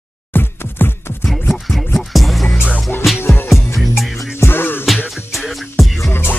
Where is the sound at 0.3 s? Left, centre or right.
Left.